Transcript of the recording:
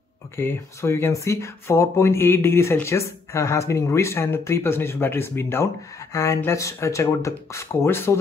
Okay, so you can see 4.8 degrees Celsius has been increased and 3% of battery has been down. And let's check out the scores. So